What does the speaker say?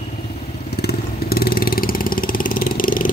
(no speech)